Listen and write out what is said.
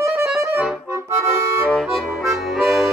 (no speech)